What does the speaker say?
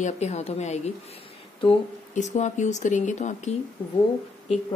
आपके हाथों में आएगी। तो इसको आप यूज़ करेंगे तो आपकी वो एक।